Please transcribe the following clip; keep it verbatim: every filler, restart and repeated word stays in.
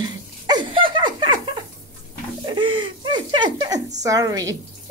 Sorry.